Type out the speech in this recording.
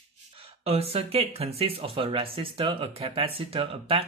A circuit consists of a resistor, a capacitor, a battery,